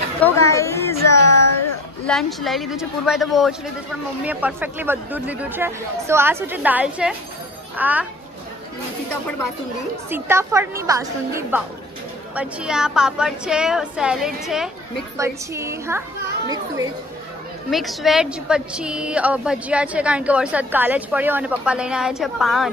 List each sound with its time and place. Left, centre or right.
0.2 s speech: centre
1.0 s a sound: left
2.0 s a woman's voice: centre
10.0 s a woman's voice: centre
17.6 s a woman's voice: centre